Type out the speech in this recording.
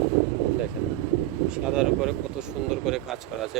দেখেন সাদার উপরে কত সুন্দর করে কাজ করা আছে।